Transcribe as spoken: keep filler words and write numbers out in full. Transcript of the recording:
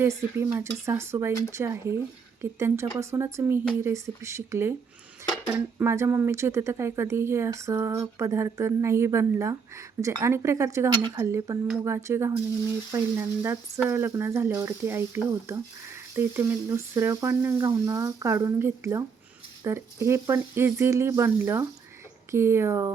Recipe माझ्या सासूबाईंची आहे की त्यांच्यापासूनच मी ही रेसिपी शिकले, कारण माझ्या मम्मीच्या इथे तर काही कधी हे असं पदार्थ नाही बनला. म्हणजे अनेक प्रकारचे घावणे खाल्ले, पण मुगाचे घावणे मी पहिल्यांदाच लग्न झाल्यावरती ऐकलं होतं. तर इथे मी दुसरं पण घावणं काढून घेतलं, तर हे पण इझिली बनलं की.